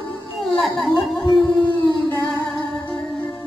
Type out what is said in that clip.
Lạnh buốt đau.